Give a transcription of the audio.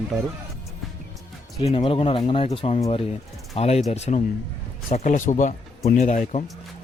ఉంటారు. శ్రీ నెమలిగొండ రంగనాయక స్వామి వారి ఆలయ దర్శనం సకల శుభ పుణ్యదాయకం.